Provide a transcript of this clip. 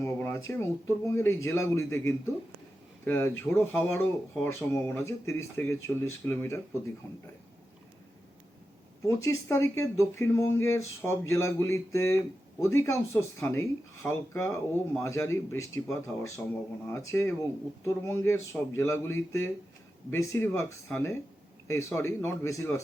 সম্ভাবনা আছে এবং উত্তরবঙ্গের এই জেলাগুলিতে কিন্তু ঝোড়ো হাওয়ারও হওয়ার সম্ভাবনা আছে 30 থেকে 40 কিলোমিটার প্রতি ঘন্টায়। 25 তারিখে দক্ষিণবঙ্গের সব জেলাগুলিতে অধিকাংশ স্থানেই হালকা ও মাঝারি বৃষ্টিপাত হওয়ার সম্ভাবনা আছে এবং উত্তরবঙ্গের সব জেলাগুলিতে বেশিরভাগ স্থানে, এই সরি, not বেশিরভাগ।